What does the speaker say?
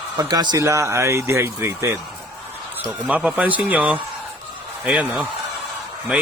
Pagka sila ay dehydrated. So kung mapapansin nyo, ayan oh, may